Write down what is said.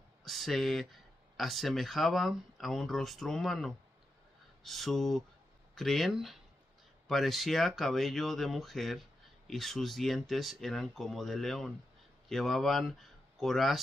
Se asemejaba a un rostro humano. Su crin parecía cabello de mujer y sus dientes eran como de león. Llevaban coraza.